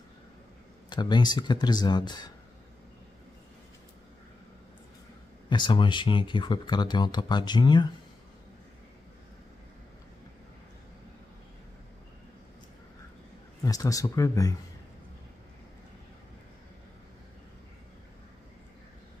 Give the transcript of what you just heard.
Tá bem cicatrizada. Essa manchinha aqui foi porque ela deu uma topadinha. Mas tá super bem.